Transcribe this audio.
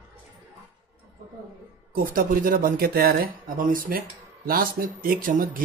कोफ्ता पूरी तरह बन के तैयार है। अब हम इसमें लास्ट में 1 चम्मच घी।